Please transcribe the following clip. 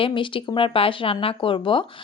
মিষ্টি কুমড়ার পায়েস রান্না করব।